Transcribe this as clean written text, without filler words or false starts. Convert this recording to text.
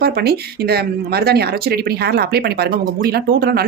பண்ணி இந்த மருதாணி அரைச்சி ரெடி பண்ணி ஹேர்ல அப்ளை பண்ணி பாருங்க. உங்க முடியெல்லாம் டோட்டலாக.